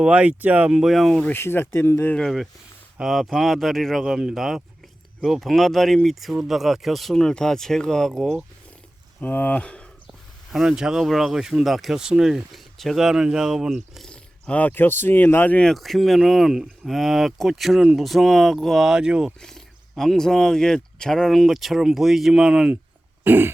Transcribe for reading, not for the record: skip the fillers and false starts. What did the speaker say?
Y자 모양으로 시작된 데를 방아다리라고 합니다. 요 방아다리 밑으로다가 겨순을 다 제거하고 하는 작업을 하고 있습니다. 겨순을 제거하는 작업은 겨순이 나중에 크면은 고추는 무성하고 아주 앙성하게 자라는 것처럼 보이지만은.